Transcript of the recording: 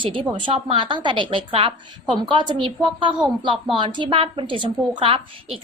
สีที่ผมชอบมาตั้งแต่เด็กเลยครับ ผมก็จะมีพวกผ้าห่มปลอกหมอนที่บ้านเป็นสีชมพูครับอีก